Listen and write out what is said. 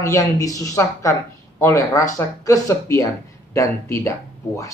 Yang disusahkan oleh rasa kesepian dan tidak puas.